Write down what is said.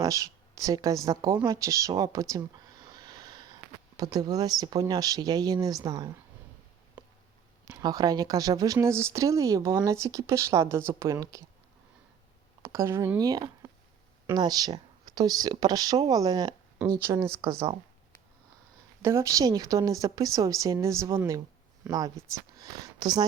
Що це якась знакома чи що, а потім подивилась і поняла, що я її не знаю. Охранник каже: "Ви ж не зустріли її, бо вона тільки пішла до зупинки". Кажу: "Ні, наче хтось пройшов, але нічого не сказав". Де взагалі ніхто не записувався і не дзвонив навіть. То значить,